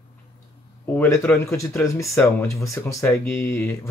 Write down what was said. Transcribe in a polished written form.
O eletrônico de transmissão, onde você consegue.